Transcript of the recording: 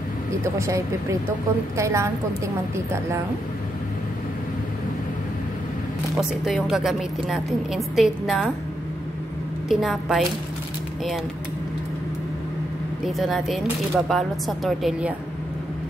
Dito ko siya ipiprito. Kung kailangan konting mantika lang. Tapos ito yung gagamitin natin instead na tinapay. Ayan. Dito natin ibabalot sa tortilla.